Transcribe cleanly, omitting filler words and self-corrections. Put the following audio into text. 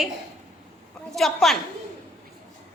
54.